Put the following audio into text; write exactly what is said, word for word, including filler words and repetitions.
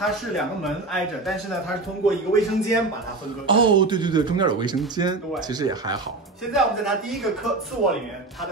它是两个门挨着，但是呢，它是通过一个卫生间把它分割。哦，对对对，中间有卫生间，对，其实也还好。现在我们在它第一个客次卧里面，它的。